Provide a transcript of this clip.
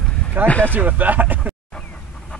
Can't catch it with that.